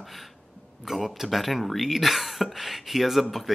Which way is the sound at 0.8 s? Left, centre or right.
Centre.